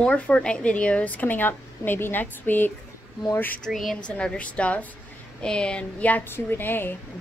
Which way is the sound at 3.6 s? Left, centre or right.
Centre.